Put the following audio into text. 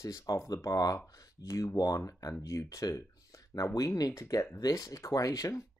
Of the bar U1 and U2. Now we need to get this equation.